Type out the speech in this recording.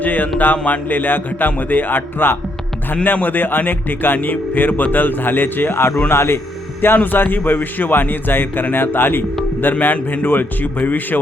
यंदा मांडलेल्या घटामध्ये 18 धान्यामध्ये अनेक ठिकाणी फेरबदल झाल्याचे आढळून आले. त्यानुसार ही भविष्यवाणी जाहीर करण्यात आली. दरम्यान भेंडवळची भविष्य.